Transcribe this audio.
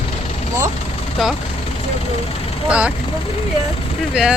Влог? Так. Так. Ну, привет. Привіт.